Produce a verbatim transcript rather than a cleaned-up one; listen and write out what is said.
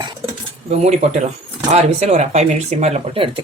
இப்போ மூடி போட்டுடலாம். ஆறு விசில் ஒரு ஃபைவ் மினிட்ஸ் சிம்மரில் போட்டு எடுத்து.